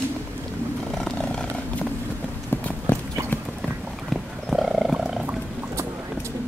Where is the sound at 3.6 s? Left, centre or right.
Centre.